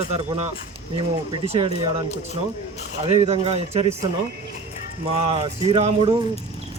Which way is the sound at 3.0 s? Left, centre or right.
Right.